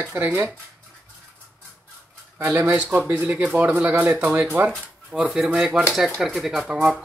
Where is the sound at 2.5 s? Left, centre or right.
Right.